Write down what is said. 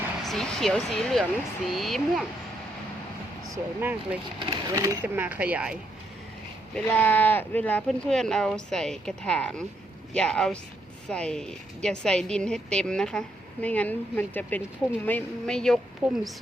สีเขียวสีเหลืองสีม่วง สวยมากเลย วันนี้จะมาขยาย เวลาเพื่อนๆเอาใส่กระถาง อย่าใส่ดินให้เต็มนะคะ ไม่งั้นมันจะเป็นพุ่มไม่ยกพุ่ม